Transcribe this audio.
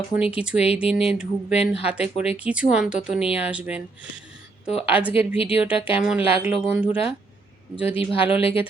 যখনই কিছু এই দিনে ঢুকবেন, হাতে করে কিছু অন্তত নিয়ে আসবেন। তো আজকের ভিডিওটা কেমন লাগলো বন্ধুরা? যদি ভালো লেগে